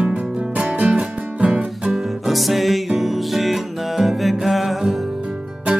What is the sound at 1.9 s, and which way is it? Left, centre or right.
Music, centre.